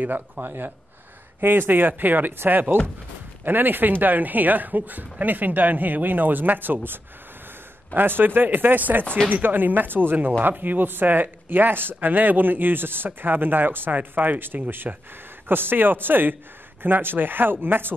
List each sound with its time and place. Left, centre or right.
0.0 s a man's voice: right
13.9 s a man's voice: right